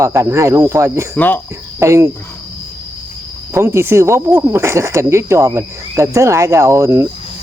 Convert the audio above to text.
กันให้หลวงพ่อ เนาะ ไอ้ผมสิซื้อบ่บุ มันก็กันอยู่จอมันก็เท่าหลายก็เอา